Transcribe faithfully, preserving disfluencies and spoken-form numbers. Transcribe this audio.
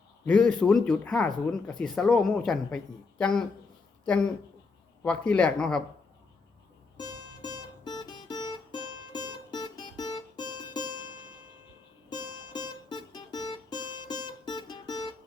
หรือ ศูนย์จุดห้าศูนย์ก็สิ slow motion ไปอีก จัง จัง วรรคที่แรกเนาะครับ